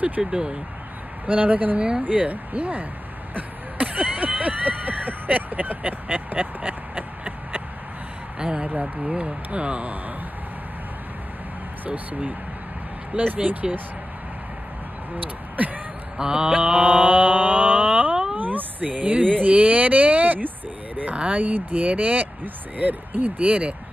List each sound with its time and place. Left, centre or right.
0.2 s speech: centre
1.2 s speech: right
3.3 s a sound: right
8.4 s speech: right
11.8 s speech: right
15.5 s a sound: right
16.2 s mantra: centre
16.4 s mantra: right
18.3 s cat: right
19.4 s a sound: right
21.4 s speech: right